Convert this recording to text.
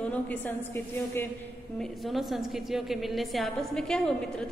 दोनों संस्कृतियों के मिलने से आपस में क्या हुआ, मित्रता।